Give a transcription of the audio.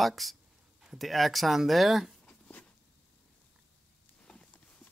Got the Axon there.